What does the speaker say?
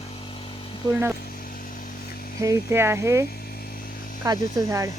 पूर्ण. हे इथे आहे काजूचं झाड.